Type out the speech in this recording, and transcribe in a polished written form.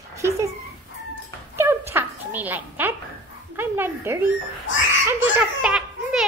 She says, "Don't talk to me like that. I'm not dirty. I'm just a fat